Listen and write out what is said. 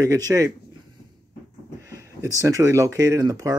Pretty good shape. It's centrally located in the park.